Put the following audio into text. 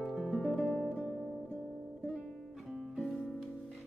(no speech)